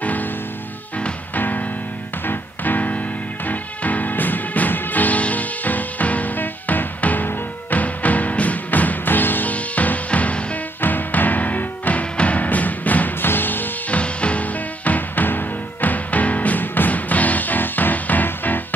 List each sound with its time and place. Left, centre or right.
0.0 s music: left
10.8 s music: left
13.8 s music: left